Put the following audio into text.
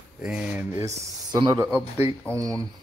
And it's another update on